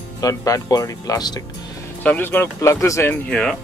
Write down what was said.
Not bad quality plastic. So I'm just going to plug this in here.